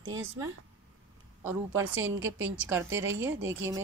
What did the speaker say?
हैं इसमें और ऊपर से इनके पिंच करते रहिए। देखिए।